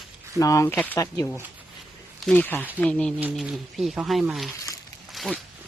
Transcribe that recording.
น้องแคคตัสอยู่ นี่ค่ะ นี่นี่นี่นี่นี่พี่เขาให้มา อุ๊ย